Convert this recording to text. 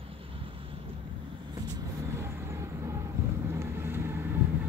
(no speech)